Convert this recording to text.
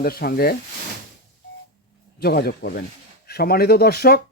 সঙ্গে যোগাযোগ করবেন। সম্মানিত দর্শক।